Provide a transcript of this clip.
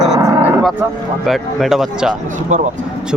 এই যে বাচ্চা। বেটা বাচ্চা। সুপার বাচ্চা।